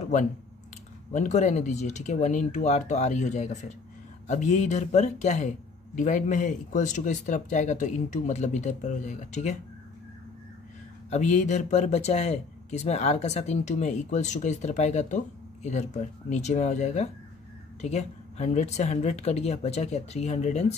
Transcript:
1 1 को रहने दीजिए, ठीक है, 1 इंटू are तो आर ही हो जाएगा। फिर अब ये इधर पर क्या है, डिवाइड में है, इक्वल्स टू के इस तरफ जाएगा तो इंटू मतलब इधर पर हो जाएगा, ठीक है। अब ये इधर पर बचा है कि इसमें आर का साथ इंटू में इक्वल्स टू का इस तरफ आएगा तो इधर पर नीचे में हो जाएगा, ठीक है। 100 से 100 कट गया, बचा क्या 300।